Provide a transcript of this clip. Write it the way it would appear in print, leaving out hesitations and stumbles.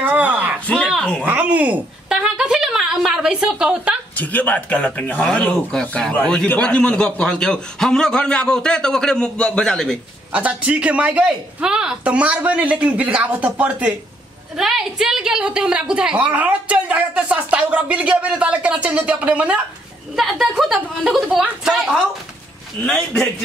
हां सुने तू हमू त अहाँ कथि ले मारबै से कहू त? ठीके बात कहलक कनी। हां रो काका भौजी बड़ निमन गप कहल के हमरो घर में आबो होते त ओकरे बजा लेबै। अच्छा ठीक है माई गई। हां त मारबै नहीं लेकिन बिलगाबो त पड़ते। रे चल गेल होते हमरा बुझाइ। हां हां चल जाय ते सस्ता ओकरा बिल गेबे नहीं ताले केना चल जेते अपने मने। देखू त बौआ चल हां नहीं भेट।